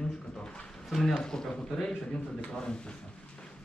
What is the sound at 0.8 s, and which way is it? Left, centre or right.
A man's voice, centre.